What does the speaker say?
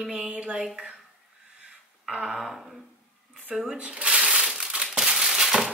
Made like foods.